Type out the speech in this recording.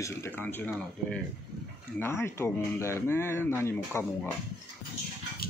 ズンって感じなので、ないと思うんだよね、何もかもが。